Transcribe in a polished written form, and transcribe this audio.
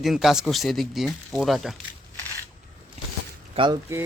দিন কাজ করছে এদিক দিয়ে পোড়াটা। কালকে।